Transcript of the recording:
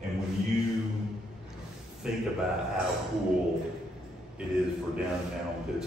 And when you think about how cool it is for downtown Pittsburgh.